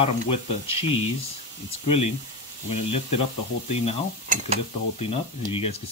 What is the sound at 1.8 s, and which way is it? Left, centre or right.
Speech, centre.